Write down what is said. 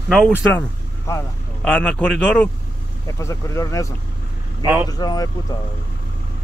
Na ovu stranu? Pa da. A na koridoru? E pa za koridor ne znam. Mi održavamo ovaj puta.